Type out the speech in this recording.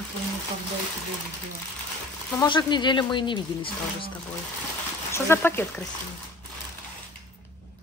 Помню, когда я тебя видела. Ну, может, неделю мы и не виделись тоже с тобой. Что за пакет красивый?